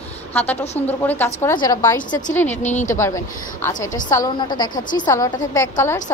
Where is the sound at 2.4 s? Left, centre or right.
Left.